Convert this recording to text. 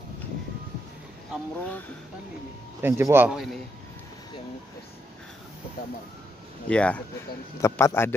Amrul kan ini. Yang jebol. Oh, ini yang pertama. Ya, tepat ada.